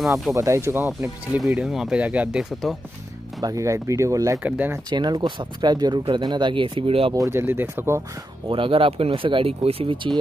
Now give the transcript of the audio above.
मैं आपको बता ही चुका हूँ अपने पिछली वीडियो में, वहाँ पे जाके आप देख सकते हो। बाकी गाइस वीडियो को लाइक कर देना, चैनल को सब्सक्राइब जरूर कर देना ताकि ऐसी वीडियो आप और जल्दी देख सको। और अगर आपको इनमें से गाड़ी कोई सी भी चाहिए।